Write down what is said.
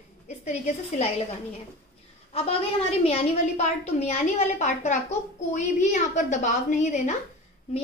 इस तरीके से सिलाई लगानी है। अब आ गई हमारी मियानी वाली पार्ट। तो मियानी वाले पार्ट पर आपको कोई भी यहाँ पर दबाव नहीं देना।